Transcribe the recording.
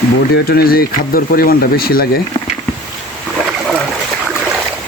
Body weight অনুযায়ী খাদ্যর পরিমাণটা বেশি লাগে।